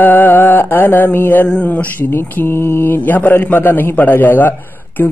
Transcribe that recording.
अना मिनल मुशरिकीन। यहाँ पर अलिफ मादा नहीं पढ़ा जाएगा।